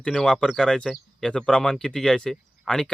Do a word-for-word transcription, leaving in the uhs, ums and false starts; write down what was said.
वापर करायचा आहे, याचं प्रमाण किती घ्यायचं आहे आणि.